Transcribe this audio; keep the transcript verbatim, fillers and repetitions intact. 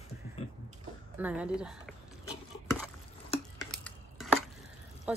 Nangadi da.